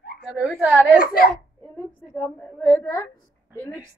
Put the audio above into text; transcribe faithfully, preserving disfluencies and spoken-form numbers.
Dem retarded. You see, the lipstick, um, wait there. The lipstick.